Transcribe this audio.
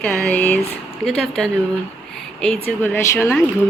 Guys, good afternoon. এই যে গোলা সোনা ঘুম।